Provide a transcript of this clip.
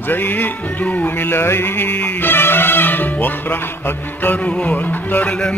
زي قدوم العيد، وافرح أكتر وأكتر لما.